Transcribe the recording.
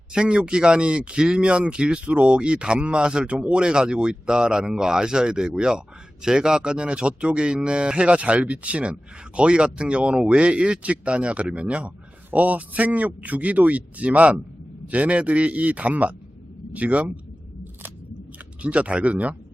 생육기간이 길면 길수록 이 단맛을 좀 오래 가지고 있다라는 거 아셔야 되고요. 제가 아까 전에 저쪽에 있는 해가 잘 비치는 거기 같은 경우는 왜 일찍 따냐 그러면요, 생육 주기도 있지만 쟤네들이 이 단맛 지금 진짜 달거든요.